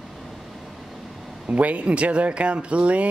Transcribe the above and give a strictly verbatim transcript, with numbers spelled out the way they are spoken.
Wait until they're complete.